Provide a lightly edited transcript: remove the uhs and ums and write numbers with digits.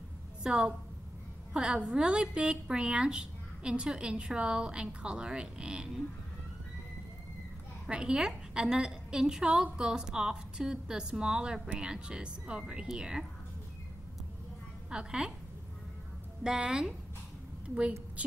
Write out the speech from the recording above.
So put a really big branch into intro and color it in right here, and the intro goes off to the smaller branches over here. Okay, then we